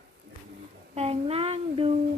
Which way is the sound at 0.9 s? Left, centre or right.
Right.